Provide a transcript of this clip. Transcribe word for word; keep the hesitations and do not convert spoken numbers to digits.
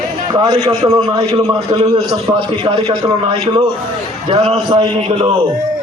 కార్యకర్తలు, నాయకులు, మన తెలుగుదేశం పార్టీ కార్యకర్తలు, నాయకులు, జన సైనికులు.